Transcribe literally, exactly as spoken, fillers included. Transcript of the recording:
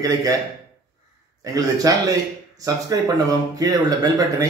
கிடைக்க எங்களது சேனலை சப்ஸ்கிரைப் பண்ணவும், கீழே உள்ள பெல் பட்டனை.